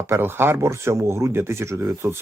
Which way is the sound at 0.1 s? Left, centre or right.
Right.